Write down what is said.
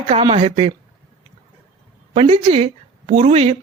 काम आहे ते. पंडितजी, पूर्वी.